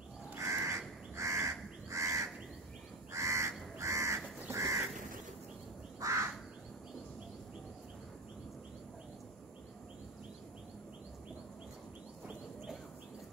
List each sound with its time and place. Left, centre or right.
0.4 s crow: right
4.5 s crow: right
5.9 s duck: right